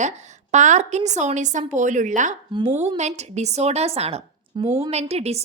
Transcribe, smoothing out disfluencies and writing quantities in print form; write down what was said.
Parkinsonism പോലുള്ള movement disorders ആണ്. Movement.